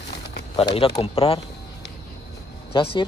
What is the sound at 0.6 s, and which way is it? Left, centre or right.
Speech, left.